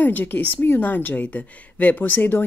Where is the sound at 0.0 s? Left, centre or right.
Left.